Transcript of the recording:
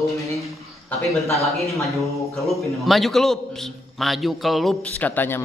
Ini. Tapi bentar lagi ini maju ke loop ini. Maju ke loops. Maju ke loops katanya.